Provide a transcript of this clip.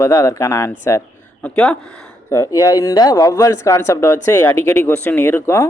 அதற்கான ஆன்சர். ஓகேவா? ஸோ இந்த வவ்வல்ஸ் கான்செப்டை வச்சு அடிக்கடி கொஸ்டின் இருக்கும்.